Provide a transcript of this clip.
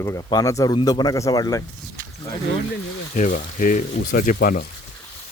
बघा, पानाचा रुंदपणा कसा वाढलाय. हे बघा, हे ऊसाचे पानं.